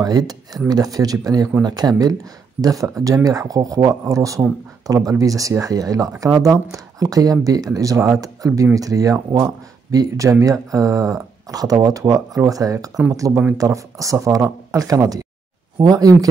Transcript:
الملف يجب أن يكون كامل، دفع جميع حقوق ورسوم طلب الفيزا السياحية إلى كندا، القيام بالإجراءات البيومترية وبجميع الخطوات والوثائق المطلوبة من طرف السفارة الكندية. ويمكن.